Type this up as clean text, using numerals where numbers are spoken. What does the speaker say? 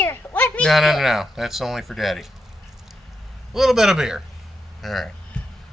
Let me No, no, no, no. That's only for Daddy. A little bit of beer. All right.